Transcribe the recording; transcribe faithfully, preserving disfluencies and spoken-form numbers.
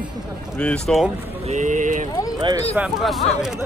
Vi är i stan. Vi, vad är vi? Fem pers är vi.